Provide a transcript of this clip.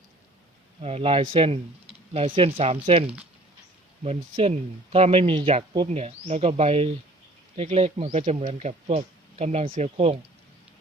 ลายเส้น สามเส้น เหมือนเส้นถ้าไม่มีหยักปุ๊บเนี่ยแล้วก็ใบ เล็กๆ มันก็จะเหมือนกับพวกกำลังเสือโคร่ง